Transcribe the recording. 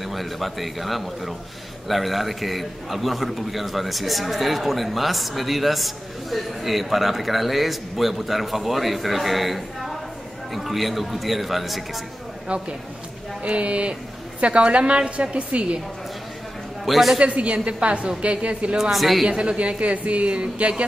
Tenemos el debate y ganamos, pero la verdad es que algunos republicanos van a decir: si ustedes ponen más medidas para aplicar las leyes, voy a votar en favor, y yo creo que incluyendo Gutiérrez va a decir que sí. Ok. Se acabó la marcha, ¿qué sigue? Pues, ¿cuál es el siguiente paso? ¿Qué hay que decirle a Obama? Sí. ¿Quién se lo tiene que decir? ¿Qué hay que